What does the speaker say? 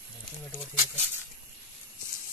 ಮೆಣಸಿನ.